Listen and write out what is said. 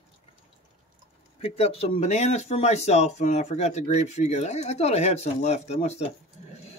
Picked up some bananas for myself, and I forgot the grapes for you guys. I thought I had some left. I must have.